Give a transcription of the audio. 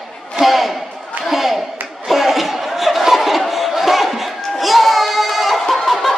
嘿，嘿，嘿，嘿，耶！